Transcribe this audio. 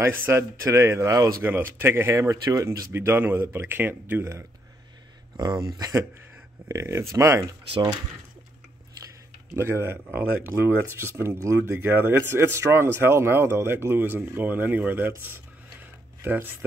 I said today that I was going to take a hammer to it and just be done with it, but I can't do that. It's mine, so look at that. All that glue that's just been glued together. It's strong as hell now, though. That glue isn't going anywhere. That's